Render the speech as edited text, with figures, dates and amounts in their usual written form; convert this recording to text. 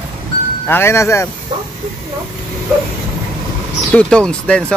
Okay na, sir. Two tones Denso.